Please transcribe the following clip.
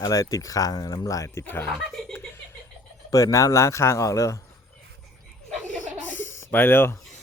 อะไรติดคางอะน้ำลายติดคาง เปิดน้ำล้างคางออกเร็ว ไปเร็ว